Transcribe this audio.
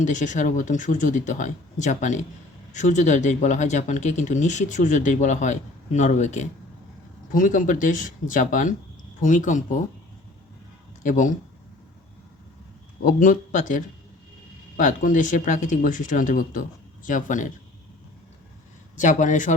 দেশে সর্বপ্রথম সূর্য উদিত হয়? জাপানে। সূর্যোদয়ের দেশ বলা হয় জাপানকে, কিন্তু নিশ্চিত সূর্যের দেশ বলা হয় নরওয়েকে। ভূমিকম্পের দেশ জাপান। ভূমিকম্প এবং অগ্ন্যুৎপাতের পাত কোন দেশের প্রাকৃতিক বৈশিষ্ট্যের অন্তর্ভুক্ত? জাপানের। জাপানের।